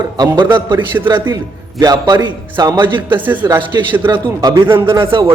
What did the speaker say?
अंबरनाथ परिक्षेत्रातील व्यापारी, सामाजिक तसेच राजकीय क्षेत्रातून अभिनंदनाचा.